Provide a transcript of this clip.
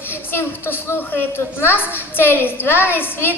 Всім, хто слухає тут нас, це різдвяний світ.